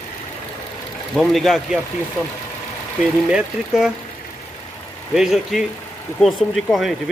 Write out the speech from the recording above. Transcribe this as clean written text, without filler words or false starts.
Vamos ligar aqui a pinça amperímetrica. Veja aqui o consumo de corrente.